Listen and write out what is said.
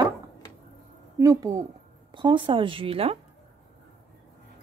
Nou pou pran sa zi la.